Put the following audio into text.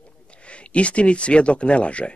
Istinit svjedok ne laže.